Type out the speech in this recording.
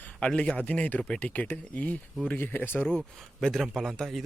ಅಲ್ಲಿಗೆ 15 ರೂಪಾಯಿ ಟಿಕೆಟ್. ಈ ಊರಿಗೆ ಹೆಸರು ಬೆದ್ರಂಪಾಲ ಅಂತ. ಇದು.